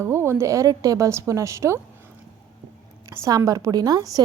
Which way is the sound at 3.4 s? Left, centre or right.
Right.